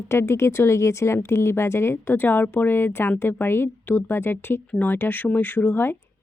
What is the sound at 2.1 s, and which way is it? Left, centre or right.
A woman's voice, left.